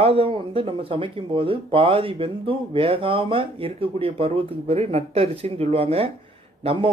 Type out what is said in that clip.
சாதம் வந்து நம்ம சமைக்கும்போது பாதி வெந்தும் வேகாமல் இருக்கக்கூடிய பருவத்துக்கு பிறகு நட்டரிசின்னு சொல்லுவாங்க. நம்ம.